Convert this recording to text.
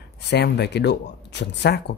xem về cái độ chuẩn xác của.